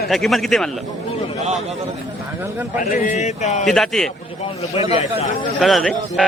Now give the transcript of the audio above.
काय किंमत किती आहे म्हणलं? ती दाती आहे का? दाते.